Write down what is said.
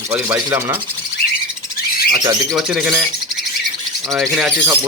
কদিন বাড়ি ছিলাম না। আচ্ছা, দেখতে পাচ্ছেন এখানে আছে সব।